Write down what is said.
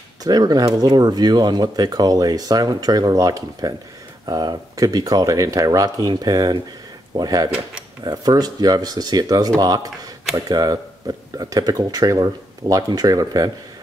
Today we're going to have a little review on what they call a silent trailer locking pin. Could be called an anti-rocking pin, what have you. First, you obviously see it does lock, like a typical locking trailer pin.